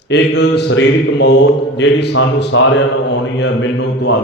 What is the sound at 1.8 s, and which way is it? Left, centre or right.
Mantra, left.